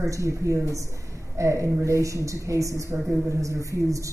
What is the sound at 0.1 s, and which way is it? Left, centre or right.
Speech, right.